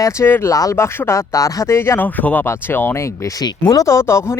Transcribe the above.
ম্যাচের লাল বাক্সটা তার হাতেই যেন শোভা পাচ্ছে অনেক বেশি। মূলত তখনই।